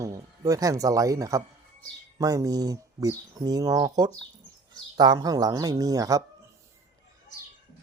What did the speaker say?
ด้วยแท่นสไลด์นะครับ ไม่มีบิดมีงอคด ตามข้างหลังไม่มีอะครับ